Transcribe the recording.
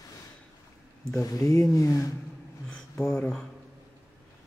Давление в барах.